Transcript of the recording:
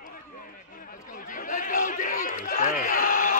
Let's go, D. Let's go, D! Let's go.